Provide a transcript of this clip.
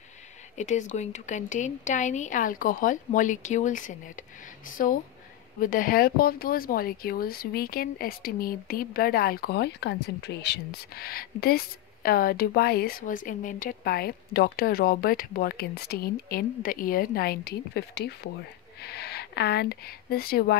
It is going to contain tiny alcohol molecules in it. So with the help of those molecules, we can estimate the blood alcohol concentrations. This device was invented by Dr. Robert Borkenstein in the year 1954. And this device